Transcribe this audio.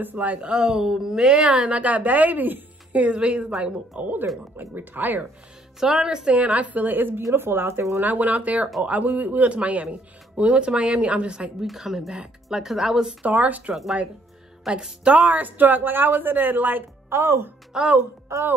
It's like, oh man, I got babies. But he's like, well, older, like retire. So I understand. I feel it. It's beautiful out there. When I went out there, we went to Miami. When we went to Miami, I'm just like, we coming back. Like, cause I was starstruck, like starstruck. Like I was in it, like, oh, oh, oh.